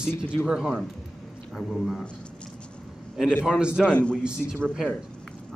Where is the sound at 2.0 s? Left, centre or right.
Left.